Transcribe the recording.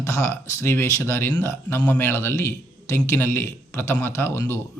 ಅಂತಹ ಸ್ತ್ರೀವೇಷಧಾರಿಯಿಂದ ನಮ್ಮ ಮೇಳದಲ್ಲಿ ತೆಂಕಿನಲ್ಲಿ ಪ್ರಥಮತಃ ಒಂದು.